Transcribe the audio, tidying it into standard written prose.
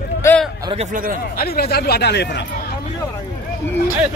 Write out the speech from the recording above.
A bɛ kɛ fulakɛ la. Ali bɛ taa don a da la fana.